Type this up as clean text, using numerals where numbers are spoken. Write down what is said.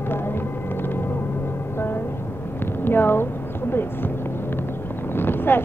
No, Boots.